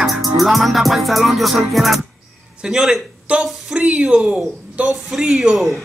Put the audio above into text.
Tú la mandas para el salón, yo soy quien la... Señores, todo frío, todo frío.